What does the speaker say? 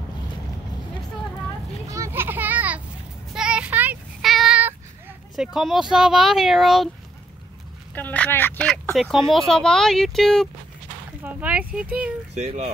You're so happy. Say hi. Hello. Say comment ça va, Harold? Say comment ça va, YouTube? Comment va, YouTube? Say it loud.